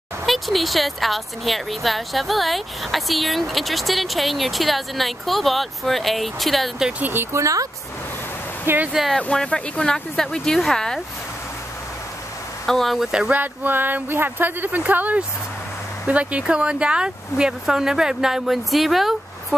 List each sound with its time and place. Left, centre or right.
0.3 s speech: centre
7.0 s speech: right
7.3 s speech: right
8.6 s speech: right
9.2 s speech: centre
12.6 s speech: centre
13.3 s speech: right; by 19.1 s centre